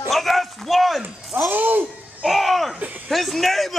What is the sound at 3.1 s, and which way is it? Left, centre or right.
Speech, centre.